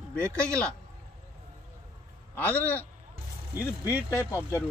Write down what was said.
ಬೇಕಾಗಿಲ್ಲ. ಆದರೆ ಇದು B type observe.